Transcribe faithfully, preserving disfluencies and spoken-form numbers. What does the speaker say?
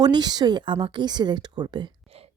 ও নিশ্চয়ই আমাকেই সিলেক্ট করবে।